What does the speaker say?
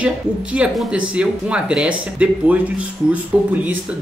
O que aconteceu com a Grécia depois do discurso populista.